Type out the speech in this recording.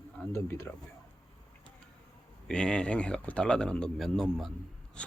안 덤비더라고요. 웽 해갖고 달라드는 놈 몇 놈만.